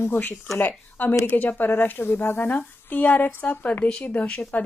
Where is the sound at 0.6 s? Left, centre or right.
Left.